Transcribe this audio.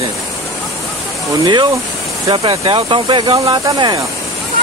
O Nil e a Petel estão pegando lá também, ó.